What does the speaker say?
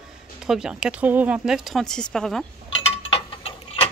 Trop bien. 4,29 €, 36 par 20.